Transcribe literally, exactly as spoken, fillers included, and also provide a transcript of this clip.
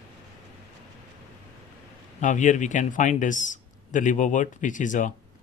Now here we can find this the liverwort, which is a